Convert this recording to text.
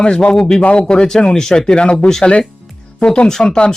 রমেশবাবু বিবাহ করেছেন 1993 সালে। প্রথম সন্তান।